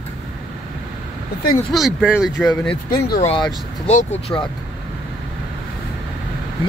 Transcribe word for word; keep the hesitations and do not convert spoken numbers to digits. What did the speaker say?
The thing is really barely driven. It's been garaged. It's a local truck.